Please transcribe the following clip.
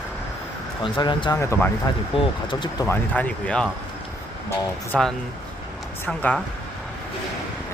건설 현장에도 많이 다니고 가정집도 많이 다니고요. 뭐 부산 상가.